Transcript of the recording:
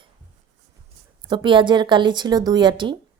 তো পেঁয়াজের কালি ছিল 2 আটি।